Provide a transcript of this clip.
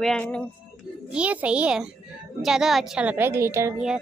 Brand ये सही है, ज़्यादा अच्छा लग रहा है, ग्लिटर भी है।